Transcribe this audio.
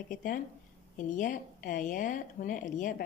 حركتان، الياء آياء، هنا الياء.